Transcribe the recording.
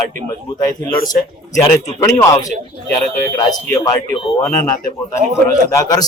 Party મજબૂતાઈથી લડશે. જ્યારે ચૂંટણીઓ આવશે ત્યારે તો એક રાજકીય પાર્ટી હોવાના નાતે પોતાની ફરજ અદા કરશે.